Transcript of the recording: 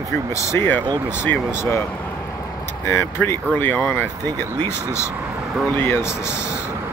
Through Mesilla, old Mesilla was pretty early on, I think at least as early as the